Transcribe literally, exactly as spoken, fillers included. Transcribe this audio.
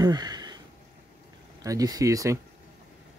É difícil, hein?